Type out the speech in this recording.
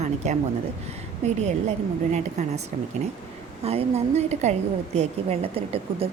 കാണിക്കാൻ പോകുന്നത്. വീഡിയോ എല്ലാവരും മുഴുവനായിട്ട് കാണാൻ ശ്രമിക്കണേ. ആദ്യം നന്നായിട്ട് കഴുകി വൃത്തിയാക്കി വെള്ളത്തിലിട്ട്.